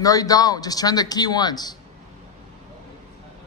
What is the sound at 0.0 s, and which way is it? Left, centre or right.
A man's voice, centre.